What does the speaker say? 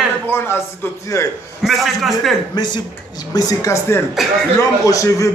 Brown. Monsieur Castel. Monsieur Castel, l'homme aux cheveux.